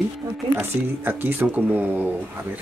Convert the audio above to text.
Okay. Así, aquí son como, a ver.